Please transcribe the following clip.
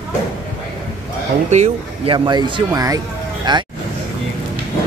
Hủ tiếu và mì xíu mại. Đấy.